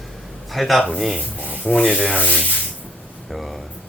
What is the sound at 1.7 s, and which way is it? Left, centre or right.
Rub, centre.